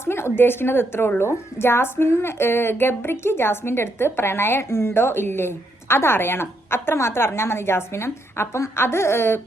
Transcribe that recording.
Jasmine ഉദ്ദേശിക്കുന്നത് ഇത്രേ ഉള്ളൂ. ജാസ്മിൻ ഗബ്രിക്ക് ജാസ്മിന്റെ അടുത്ത് പ്രണയം ഉണ്ടോ ഇല്ലേ അതറിയണം. അത്ര മാത്രം അറിഞ്ഞാൽ മതി ജാസ്മിനും. അപ്പം അത്.